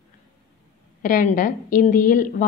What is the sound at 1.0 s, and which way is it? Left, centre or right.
A woman's voice, left.